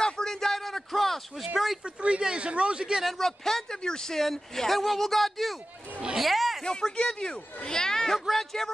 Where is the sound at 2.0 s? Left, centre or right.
Right.